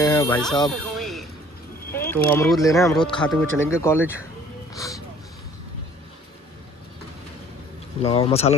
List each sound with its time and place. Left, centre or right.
0.0 s a sound: centre
1.9 s speech: centre
8.0 s speech: centre